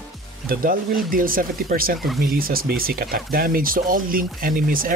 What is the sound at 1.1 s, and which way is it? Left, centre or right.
Speech, right.